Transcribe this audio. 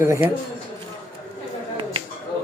দেখেন।